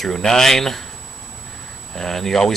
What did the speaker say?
Through 9. And you always